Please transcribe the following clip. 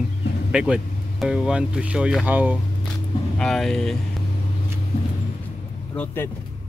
Backward. I want to show you how I rotate.